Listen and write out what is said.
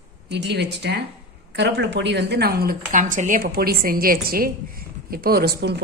இட்லி வச்சுட்டேன். கருவேப்பிலை பொடி வந்து நான் உங்களுக்கு காமிச்சேன் இல்லையா, இப்போ பொடி செஞ்சாச்சு. இப்போ ஒரு ஸ்பூன்.